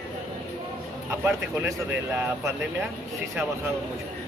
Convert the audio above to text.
Aparte con esto de la pandemia, sí se ha bajado mucho.